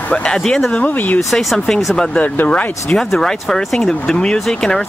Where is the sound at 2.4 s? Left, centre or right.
Left.